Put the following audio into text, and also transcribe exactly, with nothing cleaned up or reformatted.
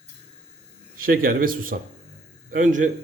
Şeker ve susam. Önce